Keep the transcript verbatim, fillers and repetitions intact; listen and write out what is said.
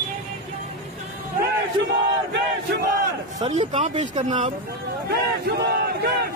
बेशुमार बेशुमार। सर ये कहाँ पेश करना आप? बेशुमार।